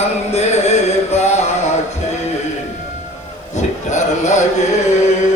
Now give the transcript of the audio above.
কান্দে পাখি শিকার লাগে।